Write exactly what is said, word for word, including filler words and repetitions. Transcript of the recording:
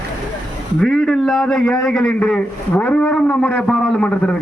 வீடு இல்லாத ஏழைகள் என்று ஒருவரும் நம்முடைய பாராளுமன்றத்தில்.